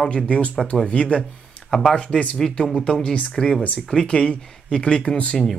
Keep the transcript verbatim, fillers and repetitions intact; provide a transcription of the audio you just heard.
De Deus para a tua vida. Abaixo desse vídeo tem um botão de inscreva-se, clique aí e clique no sininho.